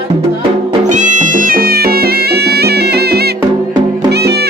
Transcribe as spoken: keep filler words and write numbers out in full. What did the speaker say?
(no speech)